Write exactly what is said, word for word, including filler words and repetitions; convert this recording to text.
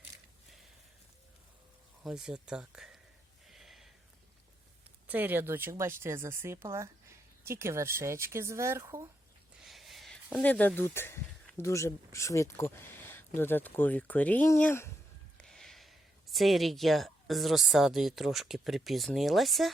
Ось отак. Цей рядочок, бачите, я засипала, тільки вершечки зверху. Вони дадуть дуже швидко додаткові коріння. Цей рік я з розсадою трошки припізнилася.